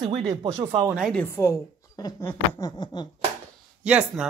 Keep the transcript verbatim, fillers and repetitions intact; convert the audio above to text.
Wey dey pursue fowl na im dey fall. Yes na.